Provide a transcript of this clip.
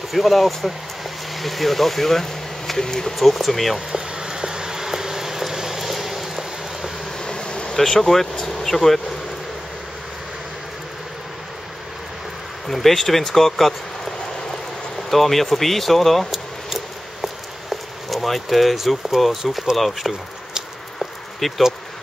Führen laufen, mit ihr da führen und dann wieder zurück zu mir. Das ist schon gut, schon gut. Und am besten, wenn es geht, gerade da an mir vorbei, so da. Oh Maite, super, super laufst du. Tipptopp.